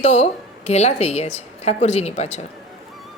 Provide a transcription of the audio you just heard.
તો ઘેલા થઈ ગયા છે ઠાકોરજીની પાછળ.